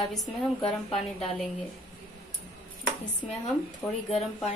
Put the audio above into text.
अब इसमें हम गर्म पानी डालेंगे। इसमें हम थोड़ी गर्म पानी।